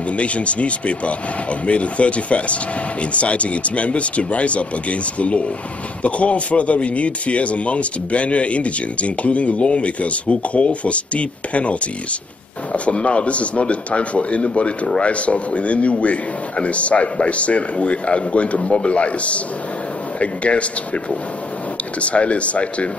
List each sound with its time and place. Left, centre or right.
0.1 s a man's voice: left
12.7 s a man's voice: left
22.0 s a man's voice: left